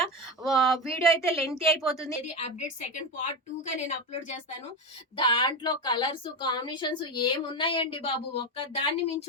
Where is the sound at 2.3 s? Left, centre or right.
Left.